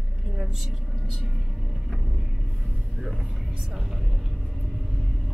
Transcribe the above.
Yine düşerim hiç. Yok. Sallanıyor.